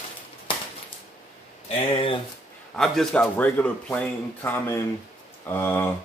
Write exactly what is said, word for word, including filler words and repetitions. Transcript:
And I've just got regular, plain, common uh,